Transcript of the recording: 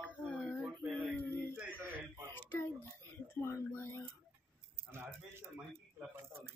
ಇಷ್ಟ ಇದ್ದರೆ ಹೆಲ್ಪ್ ಮಾಡ್ಬೋದು. ನಾನು adventure monkey club ಅಂತ ಒಂದು.